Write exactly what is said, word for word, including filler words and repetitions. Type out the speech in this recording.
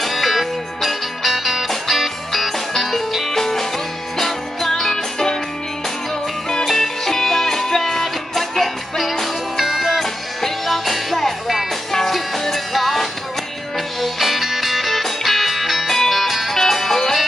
Bullets gonna fly to cut me over. Shoot by a dragon, if I get found another. Pick off a flat rock, skip it across the Green River.